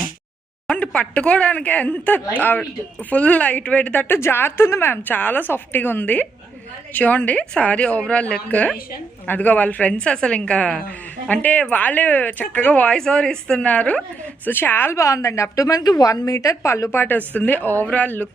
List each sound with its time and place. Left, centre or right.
0.8 s speech: left
4.1 s a woman's voice: left
5.0 s a woman's voice: left
8.4 s a woman's voice: left
13.0 s a woman's voice: centre
14.4 s a woman's voice: left
14.9 s a woman's voice: left
16.9 s a woman's voice: left
17.2 s speech: left